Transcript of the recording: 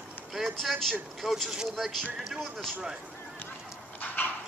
Pay attention. Coaches will make sure you're doing this right.